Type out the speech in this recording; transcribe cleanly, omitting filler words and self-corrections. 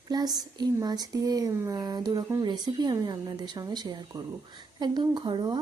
Plus এই মাছ দিয়ে দুরকম রেসিপি আমি আপনাদের সঙ্গে শেয়ার করব, একদম ঘরোয়া।